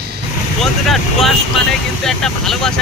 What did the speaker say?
বন্ধুরা, ডুয়ার্স মানে কিন্তু একটা ভালোবাসা।